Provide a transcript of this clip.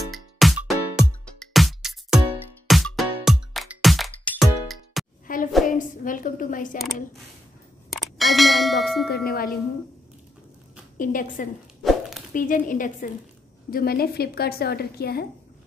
Hello friends, welcome to my channel. आज मैं unboxing करने वाली हूँ induction, pigeon induction, जो मैंने फ्लिपकार्ट से ऑर्डर किया है।